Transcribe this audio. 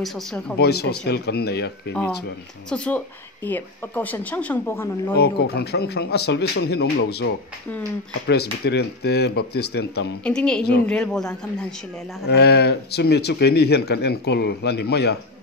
Hostel kha. Boys hostel kan nei a keini chuan. Chu chu i kohhran hrang hrang pawh khan rawn lawi lut. Aw, kohhran hrang hrang a Salvation hi an awm lo zawk. A Presbyterian te, Baptist te an tam. Engtin nge in inrel bawl dan kha min han hrilh leh la. Chumi chu keini hian kan enkawl a ni mai a.